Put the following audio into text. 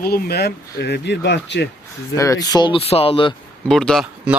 Bulunmayan bir bahçe sizlere bekliyor. Evet, sollu sağlı burada.